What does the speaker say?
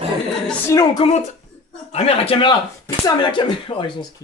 Sinon, comment Ah merde, la caméra. Putain, mais la caméra. Oh, ils ont.